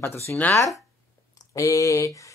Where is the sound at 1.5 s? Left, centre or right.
Left.